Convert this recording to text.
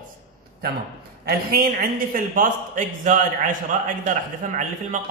تمام. الحين عندي في البسط x زائد 10، أقدر احذفها مع اللي في المقام.